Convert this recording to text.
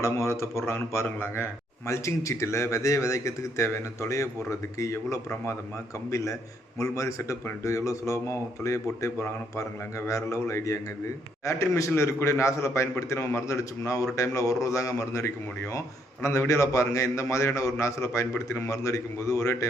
உரத்தை போடுறாங்கன்னு பாருங்களாங்க. மல்ச்சிங் சீட்டில் விதையை விதைக்கிறதுக்கு தேவையான தொலையை போடுறதுக்கு எவ்வளோ பிரமாதமாக கம்பியில் முள் மாதிரி செட்டப் பண்ணிட்டு எவ்வளோ சுலபமாக தொலையை போட்டே போகிறாங்கன்னு பாருங்களாங்க. வேறு லெவல் ஐடியாங்க இது. பேட்டரி மிஷினில் இருக்கக்கூடிய நாசலை பயன்படுத்தி நம்ம மருந்து அடிச்சோம்னா ஒரு டைமில் ஒரு ரூபா தாங்க மருந்து அடிக்க முடியும். ஆனால் அந்த வீடியோவில் பாருங்கள், இந்த மாதிரியான ஒரு நாசலை பயன்படுத்தி நம்ம மருந்து அடிக்கும்போது ஒரே டைம்.